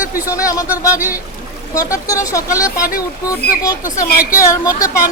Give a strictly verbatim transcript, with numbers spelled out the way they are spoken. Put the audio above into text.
পিছনে আমাদের বাড়ি। হঠাৎ করে সকালে পানি উঠবে উঠবে বলতেছে মাইকে, এর মধ্যে পানি।